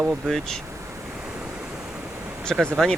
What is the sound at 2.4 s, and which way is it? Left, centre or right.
Speech, centre.